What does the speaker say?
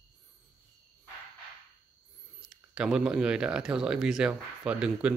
Cảm ơn mọi người đã theo dõi video và đừng quên.